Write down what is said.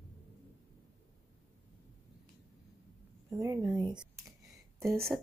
But they're nice. This is a